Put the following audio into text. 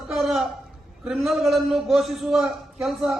ಸರ್ಕಾರ ಕ್ರಿಮಿನಲ್ಗಳನ್ನು ಘೋಷಿಸುವ ಕೆಲಸ.